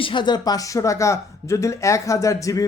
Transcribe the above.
20,500 টাকা যদি 1000 জিবি।